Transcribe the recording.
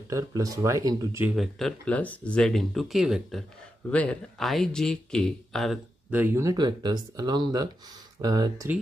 Plus y into j vector plus z into k vector, where I, j, k are the unit vectors along the three.